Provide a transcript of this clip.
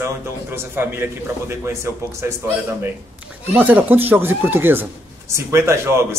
Então trouxe a família aqui para poder conhecer um pouco essa história também. Mazella, quantos jogos de Portuguesa? 50 jogos.